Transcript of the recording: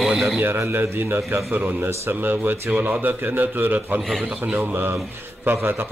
أولم ير الذين كفروا أن السماوات والأرض كانتا رتقا ففتقناهما.